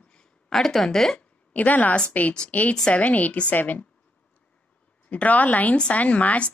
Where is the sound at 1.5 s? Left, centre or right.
Left.